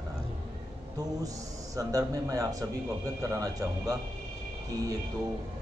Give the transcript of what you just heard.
तो उस संदर्भ में मैं आप सभी को अवगत कराना चाहूँगा कि एक तो